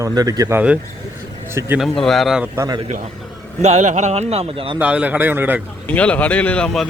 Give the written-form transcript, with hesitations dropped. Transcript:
வந்து எடுக்கலாது. சிக்கனும் ரேராக தான் எடுக்கலாம். இந்த அதில் கடை கண்ணா மச்சான், அந்த அதில் கடை ஒன்று கிடக்கு. இங்கே கடையில எல்லாம்.